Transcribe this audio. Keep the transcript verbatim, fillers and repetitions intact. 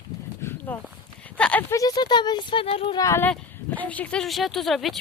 No. Ta, e, wiecie co, tam jest fajna rura, ale oczywiście ktoś musiał to zrobić.